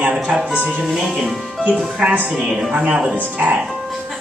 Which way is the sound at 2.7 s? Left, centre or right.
Centre.